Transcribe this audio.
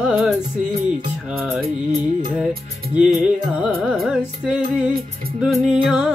उदासी छाई है, ये आज तेरी दुनिया।